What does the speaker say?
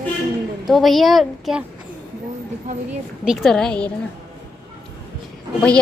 तो भैया क्या दिख तो रहा है ये ना, तो भैया।